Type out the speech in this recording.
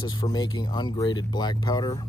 This is for making ungraded black powder.